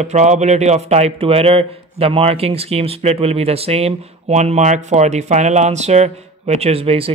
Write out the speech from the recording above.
The probability of type 2 error, the marking scheme split will be the same. 1 mark for the final answer, which is basically